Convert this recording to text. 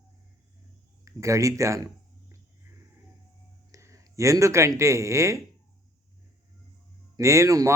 గడిపాను. ఎందుకంటే నేను.